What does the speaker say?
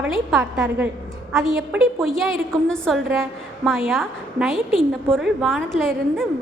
அவளை பார்த்தார்கள். அது எப்படி பொய்யா இருக்கும்னு சொல்கிற மாயா? நைட் இந்த பொருள் வானத்தில் இருந்து.